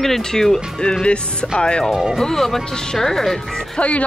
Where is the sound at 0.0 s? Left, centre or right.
Centre.